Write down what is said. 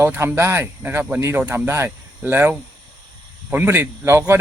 เราทำได้นะครับ วันนี้เราทำได้แล้ว ผลผลิตเราก็